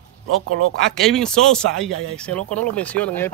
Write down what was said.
Loco, loco. Ah, Kevin Sosa. Ay, ay, ay, ese loco no lo mencionan.